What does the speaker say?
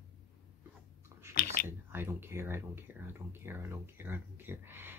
She said, I don't care, I don't care, I don't care, I don't care, I don't care.